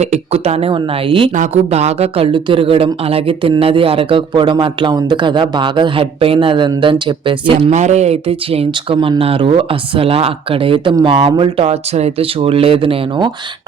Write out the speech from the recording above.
ఎక్కుతానే ఉన్నాయి. నాకు బాగా కళ్ళు తిరగడం, అలాగే తిన్నది అరగకపోవడం అట్లా ఉంది కదా, బాగా హెడ్ పెయిన్ అది ఉందని చెప్పేసి MRI అయితే చేయించుకోమన్నారు. అసలు అక్కడైతే మామూలు టార్చర్ అయితే చూడలేదు నేను.